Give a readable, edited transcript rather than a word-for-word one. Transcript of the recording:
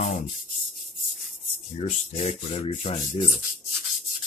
Your stick, whatever you're trying to do.